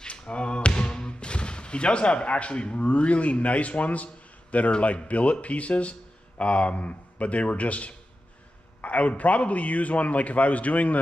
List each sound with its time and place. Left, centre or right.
0.0 s music: left
2.8 s a man's voice: left